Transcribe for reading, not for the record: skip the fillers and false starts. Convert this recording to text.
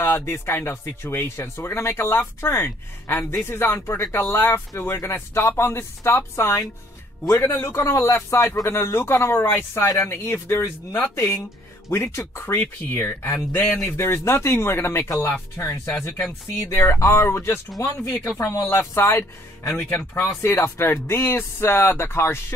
this kind of situation. So we're gonna make a left turn, and this is unprotected left. We're gonna stop on this stop sign. We're gonna look on our left side, we're gonna look on our right side, and if there is nothing, we need to creep here. And then if there is nothing, we're gonna make a left turn. So as you can see, there are just one vehicle from our left side, and we can proceed. After this, the car should